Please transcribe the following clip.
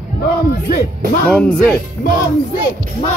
Mumsy! Mumsy! Mumsy!